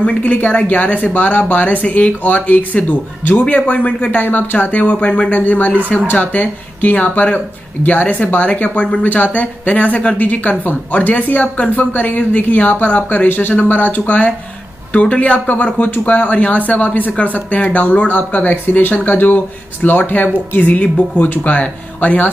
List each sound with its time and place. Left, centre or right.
0.0 s speech: left